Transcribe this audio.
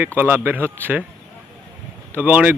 কলা বের হচ্ছে, তবে অনেক।